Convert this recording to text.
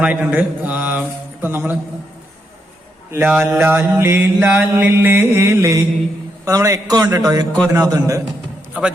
ആയിട്ടുണ്ട്. ഇപ്പൊ നമ്മള് ലാ ലാ ലി ലാ ലി ലേ ലേ. അപ്പൊ നമ്മുടെ എക്കോ ഉണ്ട് കേട്ടോ, എക്കോ അതിനകത്തുണ്ട്. അപ്പൊ.